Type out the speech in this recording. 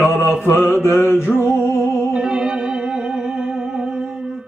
À la fin des jours.